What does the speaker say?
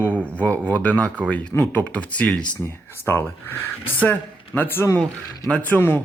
В одинаковий, ну, тобто в цілісні стали. Все, на цьому.